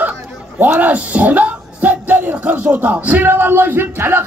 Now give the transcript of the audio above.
وراه الشحمه ساده لي القرجوطه. سير الله يجيبك على.